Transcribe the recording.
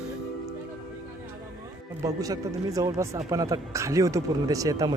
बघू शकता तुम्ही, जवळपास आपण आता खाली होतो पूर्ण त्या शेतामध्ये.